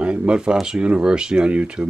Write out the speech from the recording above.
Right? Mudfossil University on YouTube.